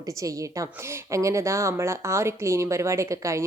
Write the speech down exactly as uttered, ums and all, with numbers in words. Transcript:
ചെയ്യട്ടോ. അങ്ങനെ ഇതാ നമ്മൾ ആ ഒരു ക്ലീനിങ് പരിപാടിയൊക്കെ കഴിഞ്ഞ്.